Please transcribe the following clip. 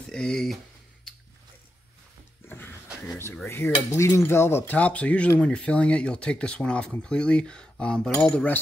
Here's it right here, a bleeding valve up top. So usually when you're filling it, you'll take this one off completely, but all the rest